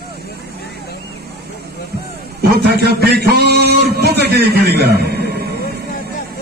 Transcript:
U taka bekor, bu takaga kelinglar.